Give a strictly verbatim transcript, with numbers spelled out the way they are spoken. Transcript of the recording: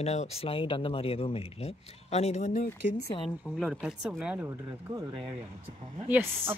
ஏன்னா ஸ்லைட் அந்த மாதிரி எதுவுமே இல்லை. ஆனால் இது வந்து கிட்ஸ் அண்ட் உங்களோட பெட்ஸை விளையாட விடுறதுக்கு ஒரு ஏரியா வச்சுருப்பாங்க. எஸ்.